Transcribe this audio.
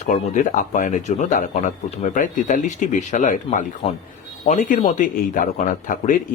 কর্মদের আপ্যায়নের জন্য দ্বারকানাথ প্রথমে প্রায় 43টি বেশ্যালয়ের মালিক হন। অনেকের মতে এই দ্বারকানাথ ঠাকুরের।